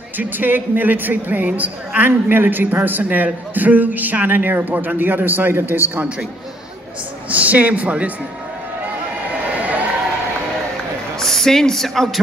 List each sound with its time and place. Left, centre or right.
0.2 s a man's voice: right
7.2 s a man's voice: right
11.1 s speech: centre